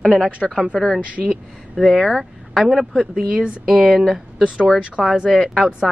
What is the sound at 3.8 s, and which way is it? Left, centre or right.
Speech, centre.